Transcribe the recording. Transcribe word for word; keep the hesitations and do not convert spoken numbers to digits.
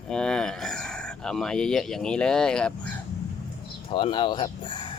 อ่า เอามาเยอะๆอย่างนี้เลยครับ ถอนเอาครับ